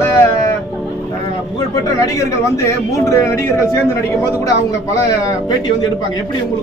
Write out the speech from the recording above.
புகழ்பெற்ற நடிகர்கள் வந்து 3 நடிகர்கள் சேர்ந்து நடிக்கும் போது கூட அவங்க பல பேட்டி வந்து எடுப்பாங்க. எப்படி உங்களுக்கு?